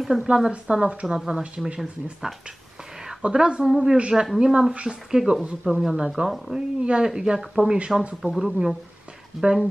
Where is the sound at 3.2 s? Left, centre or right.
Right.